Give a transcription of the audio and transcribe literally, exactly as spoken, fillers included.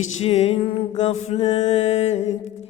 İçin gaflet.